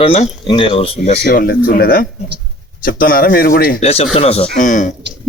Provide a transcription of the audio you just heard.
ఇంకా ఎవరు చూడలేదు సార్. ఎవరు లేదు, చూడలేదా? చెప్తున్నారా మీరు కూడా? లేదు, చెప్తున్నా సార్.